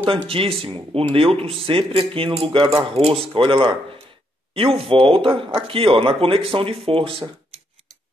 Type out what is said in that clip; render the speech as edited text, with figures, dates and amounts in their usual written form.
Importantíssimo, o neutro sempre aqui no lugar da rosca, olha lá. E o volta aqui, ó, na conexão de força.